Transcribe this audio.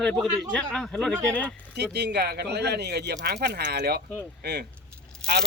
ปกติเนี่ยอ่ะรถไอ้เกเนี่ย ที่จริงกะกันระยะนี้ก็เหยียบหาง1,500แล้ว เออ เออค่าร